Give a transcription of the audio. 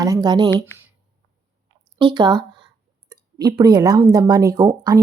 అనగానే ఇక ఇప్పుడు ఎలా ఉందమ్మా నీకు అని.